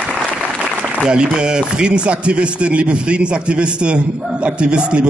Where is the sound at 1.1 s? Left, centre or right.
Centre.